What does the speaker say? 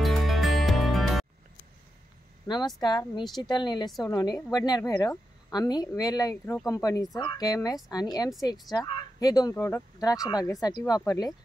नमस्कार, मी शीतल निलेश सोनवणे, वडनेर भैरव. आम्ही वेल ॲग्रो कंपनीचं KMS आणि MC extra हे दोन प्रोडक्ट द्राक्ष बागेसाठी वापरले.